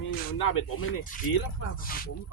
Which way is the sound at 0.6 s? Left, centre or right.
Left.